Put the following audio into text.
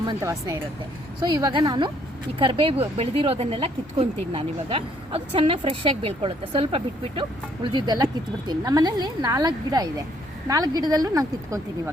ಅಂತ ವಾಸನೆ ಇರುತ್ತೆ. ಸೊ ಇವಾಗ ನಾನು ಈ ಕರಿಬೇವು ಬೆಳೆದಿರೋದನ್ನೆಲ್ಲ ಕಿತ್ಕೊತೀನಿ ನಾನು ಇವಾಗ. ಅದು ಚೆನ್ನಾಗಿ ಫ್ರೆಶ್ ಆಗಿ ಬೆಳ್ಕೊಳ್ಳುತ್ತೆ. ಸ್ವಲ್ಪ ಬಿಟ್ಬಿಟ್ಟು ಉಳಿದಿದ್ದೆಲ್ಲ ಕಿತ್ಬಿಡ್ತೀನಿ. ನಮ್ಮನೇಲಿ 4 ಗಿಡ ಇದೆ, 4 ಗಿಡದಲ್ಲೂ ನಾನು ಕಿತ್ಕೊತೀನಿ ಇವಾಗ.